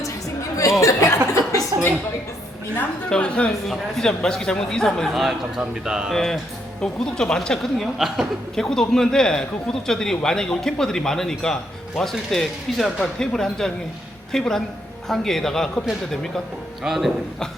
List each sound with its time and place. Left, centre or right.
0.8 s chuckle: left
1.7 s a sound: right
3.1 s speech: centre
3.7 s speech: centre
6.1 s speech: centre